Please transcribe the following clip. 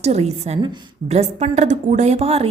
Reason, brush பண்ணுறது கூடவா?